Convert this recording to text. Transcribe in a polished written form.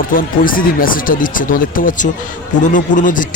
বর্তমান পরিস্থিতির মেসেজটা দিচ্ছে। তোমরা দেখতে পাচ্ছ পুরনো পুরনো যে।